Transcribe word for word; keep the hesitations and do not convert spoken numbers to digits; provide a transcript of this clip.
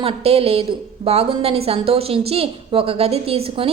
అట్టే లేదు. బాగుందని సంతోషించి ఒక గది తీసుకుని.